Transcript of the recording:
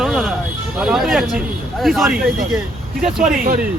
দাদা, কোথায় যাচ্ছি? কি সরি? কিসের সরি?